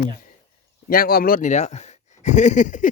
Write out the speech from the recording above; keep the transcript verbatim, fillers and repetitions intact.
ย่างอ้อมรถนี่แหล้ว